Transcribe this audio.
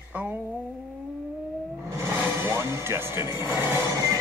Oh. One destiny.